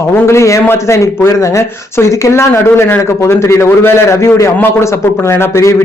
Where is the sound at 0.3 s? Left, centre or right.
Left.